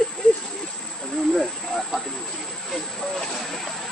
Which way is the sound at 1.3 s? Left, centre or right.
Centre.